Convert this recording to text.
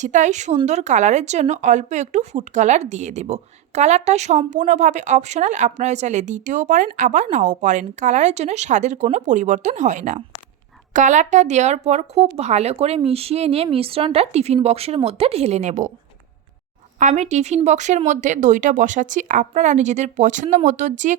তাই সুন্দর কালারের জন্য অল্প একটু ফুড কালার দিয়ে দেব। কালারটা সম্পূর্ণভাবে অপশনাল, আপনারা চাইলে দিতেও পারেন আবার নাও পারেন। কালারের জন্য স্বাদের কোনো পরিবর্তন হয় না। কালারটা দেওয়ার পর খুব ভালো করে মিশিয়ে নিয়ে মিশ্রণটা টিফিন বক্সের মধ্যে ঢেলে নেব। আমি টিফিন বক্সের মধ্যে দইটা বসাচ্ছি, আপনারা নিজেদের পছন্দ মতো যে